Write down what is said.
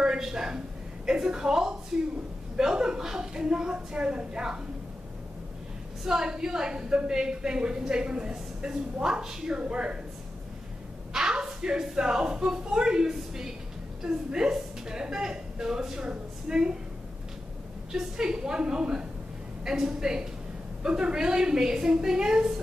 Encourage them. It's a call to build them up and not tear them down. So I feel like the big thing we can take from this is watch your words. Ask yourself before you speak, does this benefit those who are listening? Just take one moment and to think. But the really amazing thing is,